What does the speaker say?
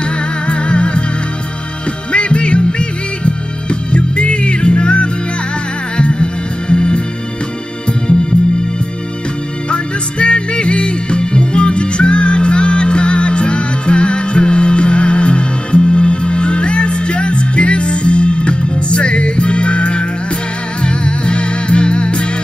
Maybe you meet another guy. Understand me, won't you try, try, try, try, try, try, try. Let's just kiss, say goodbye.